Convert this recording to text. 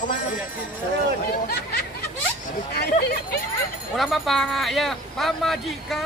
Urang mah ya pamajikan.